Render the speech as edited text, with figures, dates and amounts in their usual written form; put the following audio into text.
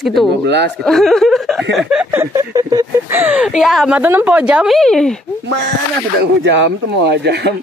Gitu. Jam 12 gitu. Ya, mata nempo jam ih. Mana sudah jam tuh mau jam.